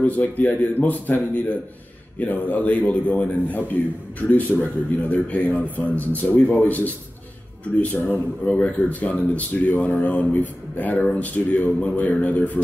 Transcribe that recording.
Was like the idea that most of the time you need a label to go in and help you produce a record. You know, they're paying all the funds. And so we've always just produced our own records, gone into the studio on our own. We've had our own studio in one way or another for